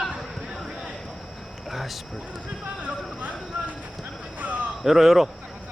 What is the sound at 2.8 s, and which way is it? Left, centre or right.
Clip-clop, right.